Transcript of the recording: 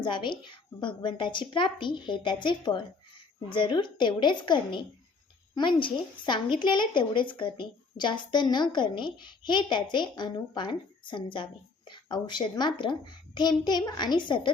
समजावे. भगवंताची प्राप्ती हे त्याचे फळ. जरूर तेवढेच करणे म्हणजे सांगितलेले तेवढेच करणे, जास्त न करणे हे त्याचे अनुपान समजावे. औषध मात्र थेंब थेंब आणि सतत.